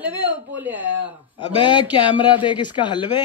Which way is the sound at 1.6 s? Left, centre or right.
Centre.